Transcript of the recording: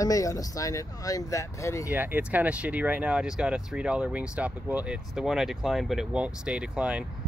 I may unassign it. I'm that petty. Yeah, it's kind of shitty right now. I just got a $3 Wingstop. Well, it's the one I declined, but it won't stay declined.